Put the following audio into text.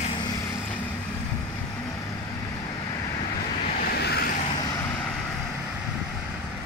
(no speech)